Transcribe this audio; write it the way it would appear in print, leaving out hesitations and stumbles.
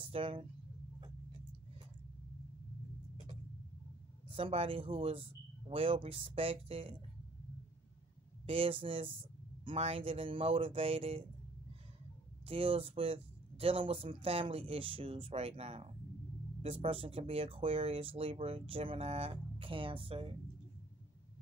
Somebody who is well respected, business minded and motivated, dealing with some family issues right now. This person can be Aquarius, Libra, Gemini, Cancer.